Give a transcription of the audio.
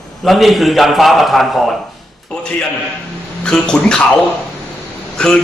แล้วนี่คือยันฟ้าประทานพร ตัวเทียน คือขุนเขา คือ